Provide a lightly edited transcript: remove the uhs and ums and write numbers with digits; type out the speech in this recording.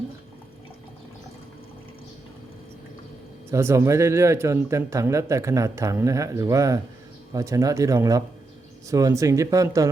สะสมไว้เรื่อยๆจนเต็มถังแล้วแต่ขนาดถังนะฮะหรือว่าภาชนะที่รองรับ ส่วนสิ่งที่เพิ่มเติม